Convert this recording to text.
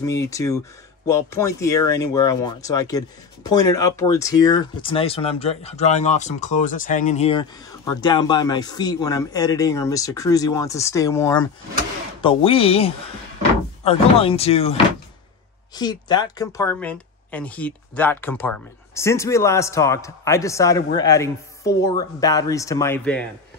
Me to, well, point the air anywhere I want. So I could point it upwards here. It's nice when I'm drying off some clothes that's hanging here, or down by my feet when I'm editing or Mr. Cruzy wants to stay warm. But we are going to heat that compartment and heat that compartment. Since we last talked, I decided we're adding 4 batteries to my van.